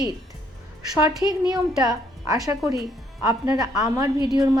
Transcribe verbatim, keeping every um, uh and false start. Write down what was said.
সঠিক নিয়মটা আশা করি আপনারা আমার ভিডিওর।